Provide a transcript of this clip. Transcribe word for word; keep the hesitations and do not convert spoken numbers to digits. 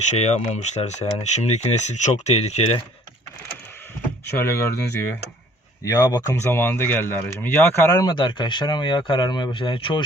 Şey yapmamışlarsa yani. Şimdiki nesil çok tehlikeli. Şöyle gördüğünüz gibi yağ bakım zamanında geldi aracım. Yağ kararmadı arkadaşlar ama yağ kararmaya başladı. Yani çoğu